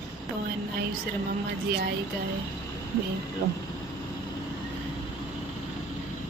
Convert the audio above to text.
तो आयुष रे मामा जी आई गए, देख लो।